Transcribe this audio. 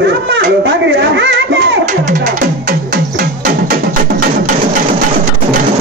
பாக்குறியா?